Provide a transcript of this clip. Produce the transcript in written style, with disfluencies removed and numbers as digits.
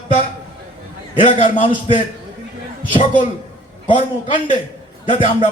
এলাকার মানুষদের সকল কর্মকাণ্ডে যাতে আমরা।